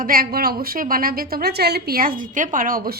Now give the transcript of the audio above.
একবার অবশ্যই বানাবে। তোমরা চাইলে পেঁয়াজ দিতে পারো অবশ্যই।